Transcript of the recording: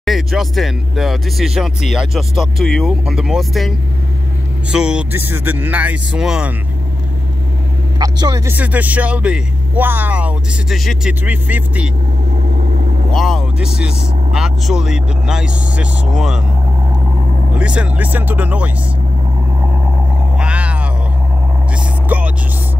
Hey Justin, this is Jeanty. I just talked to you on the Mustang. So this is the nice one. Actually, this is the Shelby. Wow, this is the GT350. Wow, this is actually the nicest one. Listen to the noise. Wow, this is gorgeous.